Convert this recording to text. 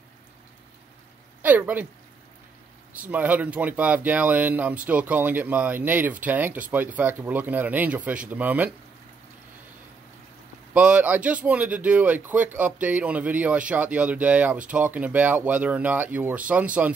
Hey everybody, this is my 125 gallon, I'm still calling it my native tank, despite the fact that we're looking at an angelfish at the moment. But I just wanted to do a quick update on a video I shot the other day. I was talking about whether or not your SunSun.